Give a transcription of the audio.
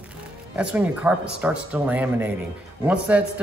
That's when your carpet starts delaminating. Once that's